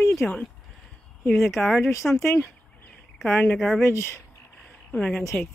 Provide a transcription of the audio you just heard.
What are you doing? You the guard or something? Guarding the garbage? I'm not going to take